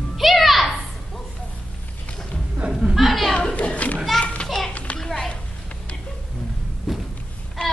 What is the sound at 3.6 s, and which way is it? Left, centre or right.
Children playing, left.